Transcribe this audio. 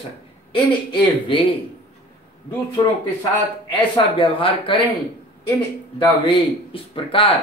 इन ए वे, दूसरों के साथ ऐसा व्यवहार करें, in the way, इस प्रकार।